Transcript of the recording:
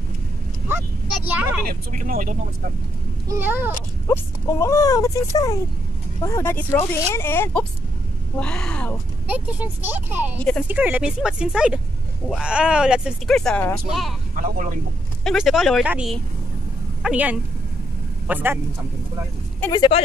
What? That, yeah. Open it so we can know. I don't know what's that. No. Oops. Oh, wow. What's inside? Wow, that is Robin and oops. Wow. They're different stickers. You get some sticker. Let me see what's inside. Wow, lots of stickers ah. This one. Yeah. Akala ko coloring book. And where's the color, Daddy? Ano yan? What's that? Coloring something. Wala yun. And where's the color?